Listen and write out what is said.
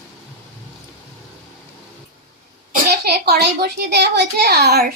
গ্যাসে কড়াই বসিয়ে দেওয়া হয়েছে আর